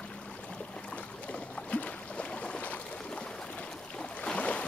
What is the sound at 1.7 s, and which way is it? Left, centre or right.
Boat, left.